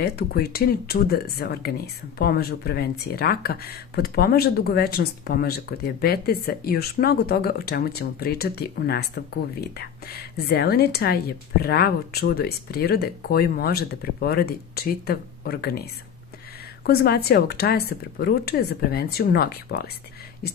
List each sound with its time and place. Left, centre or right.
0.0 s speech: left